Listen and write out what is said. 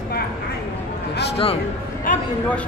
Strong. I be in North.